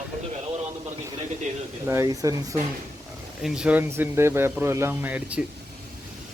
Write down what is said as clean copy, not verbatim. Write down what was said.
ലൈസൻസും ഇൻഷുറൻസിന്റെ പേപ്പറും എല്ലാം മേടിച്ച്.